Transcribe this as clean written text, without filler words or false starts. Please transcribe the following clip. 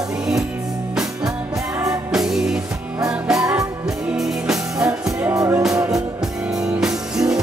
A bad place, a bad place, a terrible place to.